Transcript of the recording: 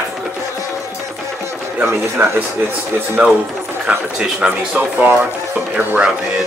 Africa. I mean, it's no competition. I mean, so far from everywhere I've been,